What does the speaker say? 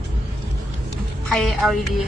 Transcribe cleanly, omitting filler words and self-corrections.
ไฟ LED.